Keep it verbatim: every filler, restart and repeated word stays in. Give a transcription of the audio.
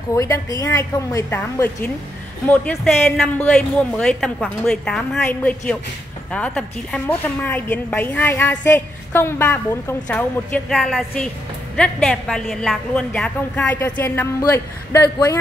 Khối đăng ký hai không một tám mười chín. Một chiếc xe năm mươi mua mới tầm khoảng mười tám hai mươi triệu. Đó, thậm chí hai mốt hai mươi hai, biển bảy hai A C không ba bốn không sáu, một chiếc Galaxy rất đẹp và liền lạc luôn, giá công khai cho xe năm mươi đời cuối.